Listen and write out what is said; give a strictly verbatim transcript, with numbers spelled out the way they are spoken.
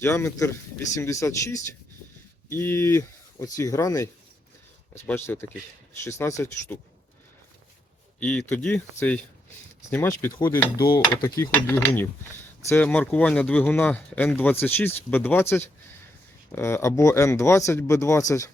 Діаметр вісімдесят шість і оці граней, ось бачите, таких шістнадцять штук. І тоді цей знімач підходить до отаких от двигунів. Це маркування двигуна Н двадцять шість Б двадцять або Н двадцять Б двадцять.